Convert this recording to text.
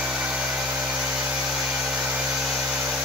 (no speech)